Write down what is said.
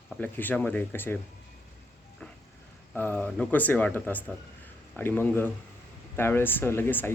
आपल्या खिशामध्ये कसे नकोसे वाटत असतात. आणि मग त्यावेळेस लगेच आई.